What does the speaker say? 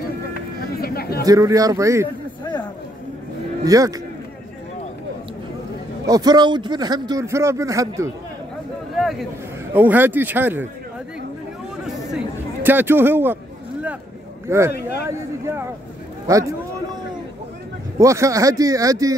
ديروا لي 40 ياك. فراود بن حمدون، فرا بن حمدون. وهادي شحال؟ هذيك مليون و60. تاعتو هو؟ لا. هاي اللي تاعو. واخا هادي.